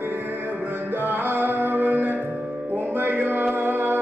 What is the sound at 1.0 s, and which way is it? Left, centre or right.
Music, right.